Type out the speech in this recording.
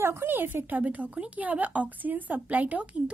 যখনই এফেক্ট হবে তখনই কি হবে, অক্সিজেন সাপ্লাইটাও কিন্তু।